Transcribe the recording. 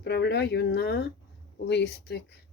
Відправляю на листик.